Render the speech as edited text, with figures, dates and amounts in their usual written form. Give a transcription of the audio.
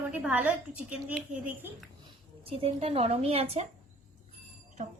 মোটামুটি ভালো। একটু চিকেন দিয়ে খেয়ে দেখি, চিকেনটা নরমই আছে।